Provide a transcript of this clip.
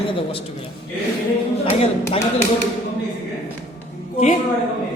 ভেঙে দাও কষ্ট করে, ভেঙে ভেঙে দিলে কি?